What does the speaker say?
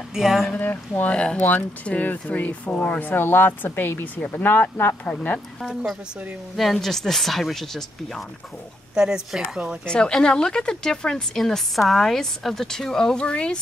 Yeah. Over there. One, 2, 3, 4. Yeah. So lots of babies here, but not pregnant. The corpus luteum. Then just this side, which is just beyond cool. That is pretty cool looking. So, and now look at the difference in the size of the two ovaries.